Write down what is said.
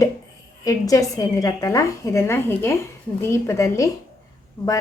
Edges ಏನಿರತ್ತಲ್ಲ, ಇದನ್ನು ಹೀಗೆ ದೀಪದಲ್ಲಿ.